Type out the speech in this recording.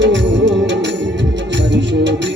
పరిశోధి.